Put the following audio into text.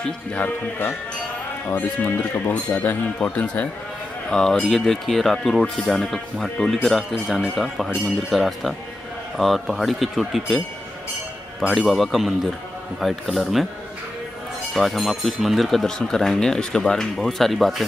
झारखंड का, और इस मंदिर का बहुत ज़्यादा ही इम्पोर्टेंस है। और ये देखिए रातू रोड से जाने का, कुम्हार टोली के रास्ते से जाने का पहाड़ी मंदिर का रास्ता, और पहाड़ी के चोटी पे पहाड़ी बाबा का मंदिर वाइट कलर में। तो आज हम आपको इस मंदिर का दर्शन कराएंगे, इसके बारे में बहुत सारी बातें।